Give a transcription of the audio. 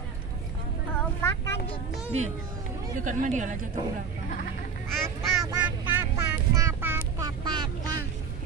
Oh, baka di Di dekat sama dia lah jatuh ke belakang. Baka, baka, baka, baka, baka.